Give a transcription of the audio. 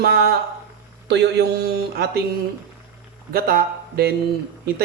Matuyo yung ating gata, then